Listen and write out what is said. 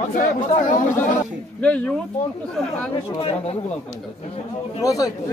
مےٚ یوٗت۔